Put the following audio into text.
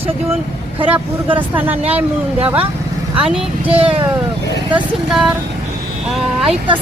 देऊन खऱ्या पूरग्रस्तांना न्याय मिळवून द्यावा आणि जे तहसीलदार, आयुक्त.